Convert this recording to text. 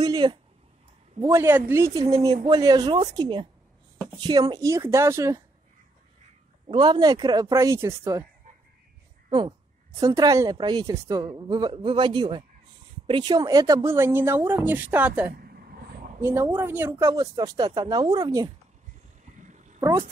Были более длительными и более жесткими, чем их даже главное правительство, ну, центральное правительство выводило. Причем это было не на уровне штата, не на уровне руководства штата, а на уровне просто.